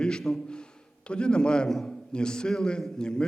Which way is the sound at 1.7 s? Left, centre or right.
Centre.